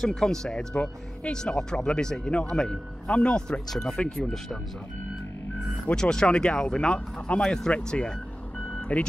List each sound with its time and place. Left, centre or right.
0.0 s speech: centre
5.9 s speech: centre
8.7 s vehicle: left